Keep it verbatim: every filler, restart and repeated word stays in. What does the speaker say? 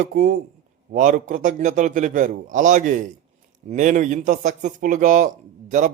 వారు కృతజ్ఞతలు తెలిపారు. అలాగే నేను ఇంత సక్సెస్ఫుల్గా జర.